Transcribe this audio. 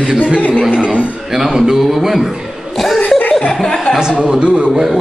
Get the people around, and I'm gonna do it with Window. That's what I'm gonna do it.